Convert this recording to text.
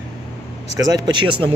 Сказать по-честному,